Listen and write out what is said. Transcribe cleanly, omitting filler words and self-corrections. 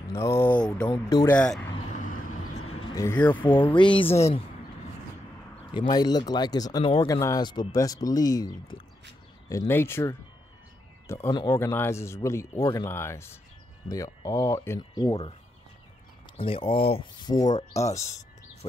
No, don't do that. They're here for a reason. It might look like it's unorganized, but best believe in nature, the unorganized is really organized. They are all in order. And they all for us, for